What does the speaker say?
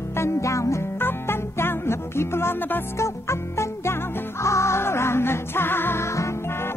And down, up and down. The people on the bus go up and down, all around the town.